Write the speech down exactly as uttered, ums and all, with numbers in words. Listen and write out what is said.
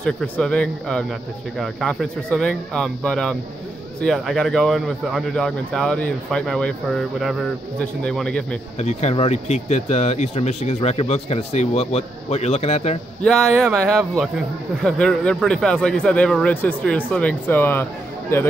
District for swimming, um, not district, uh, conference for swimming. Um, but um, so yeah, I got to go in with the underdog mentality and fight my way for whatever position they want to give me. Have you kind of already peeked at uh, Eastern Michigan's record books, kind of see what, what, what you're looking at there? Yeah, I am. I have looked. they're, they're pretty fast. Like you said, they have a rich history of swimming. So uh, yeah,